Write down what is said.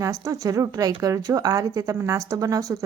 નાસ્તો જરૂર ટ્રાય કરજો. આ રીતે તમે નાસ્તો બનાવશો તો.